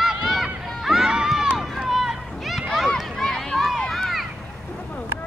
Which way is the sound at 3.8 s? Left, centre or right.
Centre.